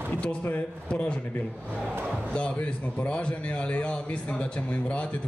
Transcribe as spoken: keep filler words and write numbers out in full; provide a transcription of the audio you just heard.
I to ste poraženi bili. Da, bili smo poraženi, ali ja mislim da ćemo im vratiti.